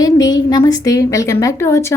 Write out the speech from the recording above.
అండి, నమస్తే. Welcome back to our channel.